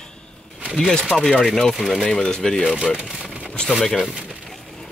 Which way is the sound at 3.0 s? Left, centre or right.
Centre.